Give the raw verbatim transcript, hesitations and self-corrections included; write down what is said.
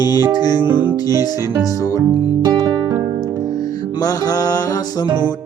ถึงที่สิ้นสุด มหาสมุทร